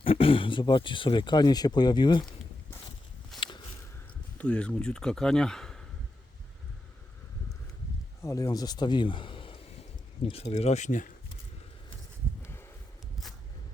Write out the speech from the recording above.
Zobaczcie sobie, kanie się pojawiły. Tu jest młodziutka kania, ale ją zostawimy. Niech sobie rośnie.